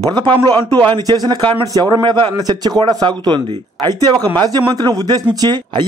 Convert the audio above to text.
బురదపాములు అంటూ ఆయన చేసిన కామెంట్స్ ఎవరి మీద అన్న చర్చ కూడా సాగుతోంది. అయితే ఒక మాజీ మంత్రిని ఉద్దేశించి.